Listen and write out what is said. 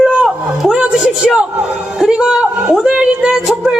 모여주십시오. 그리고 오늘 있는 촛불.